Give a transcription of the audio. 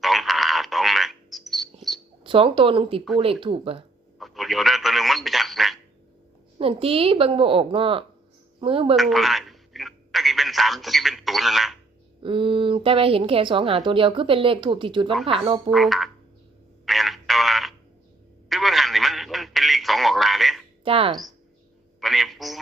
2552 นะ สองตัวหนึ่งติปู่เลขธูปอะ เอาตัวเดียวเด้อ ตัวหนึ่งมันไปจักนะ นั่นติ เบิ่งบ่ออกเนาะ มือเบิ่ง ตัวได้ ตะกี้เป็น 3 ตะกี้เป็น 0 น่ะนะ แต่ว่าเห็นแค่ 25 ตัวเดียว คือเป็นเลขธูปที่จุดวันพระเนาะปู่ แม่น แต่ว่า คือเบิ่งหันนี่มันเป็นเลข 2 ออกหน้าเด้ จ้า วันนี้ปู่ม